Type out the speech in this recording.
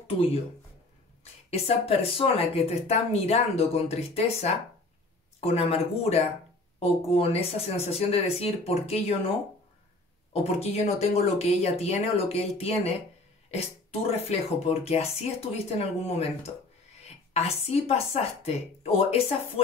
Tuyo. Esa persona que te está mirando con tristeza, con amargura o con esa sensación de decir ¿por qué yo no? O ¿por qué yo no tengo lo que ella tiene o lo que él tiene? Es tu reflejo, porque así estuviste en algún momento. Así pasaste, o esa fue.